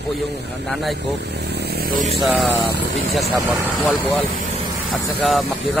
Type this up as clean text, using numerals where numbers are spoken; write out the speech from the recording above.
Po yung nanay ko doon sa probinsya sa Moalboal at saka makira.